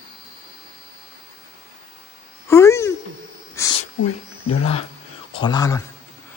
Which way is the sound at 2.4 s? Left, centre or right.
Centre.